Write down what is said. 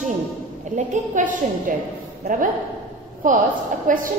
ચિહ્ન એટલે કે ક્વેશ્ચન ટેગ, બરાબર? First, a question.